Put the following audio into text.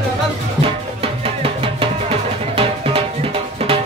(no speech)